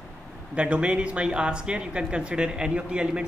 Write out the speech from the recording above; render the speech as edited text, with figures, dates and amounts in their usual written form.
The domain is my R square. You can consider any of the elements.